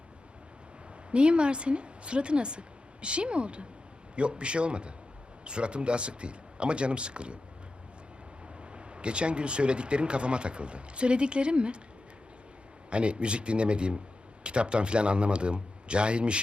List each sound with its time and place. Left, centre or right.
1.1 s speech: right
8.7 s speech: right
12.9 s speech: right